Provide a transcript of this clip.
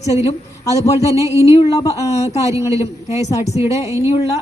ച്ചതിലും അതുപോലെ തന്നെ ഇനിയുള്ള കാര്യങ്ങളിലും KSRTCയുടെ ഇനിയുള്ള.